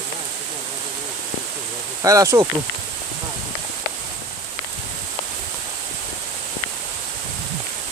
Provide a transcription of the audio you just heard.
Hai la sopru.